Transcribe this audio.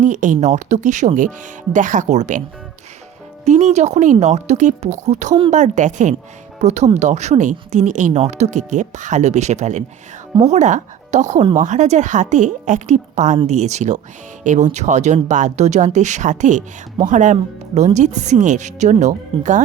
এই নর্তকীর সঙ্গে দেখা করবেন। তিনি যখন এই নর্তকী প্রথমবার দেখেন, প্রথম দর্শনে তিনি এই নর্তকীকে ভালোবেসে ফেলেন। মহড়া তখন মহারাজার হাতে একটি পান দিয়েছিল এবং ছজন বাদ্যযন্ত্রের সাথে মহারাজ রঞ্জিত সিংয়ের জন্য গান।